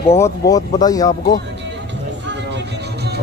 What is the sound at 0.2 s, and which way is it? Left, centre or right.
Speech, centre.